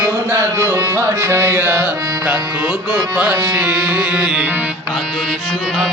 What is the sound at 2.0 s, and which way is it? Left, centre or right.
Music, right.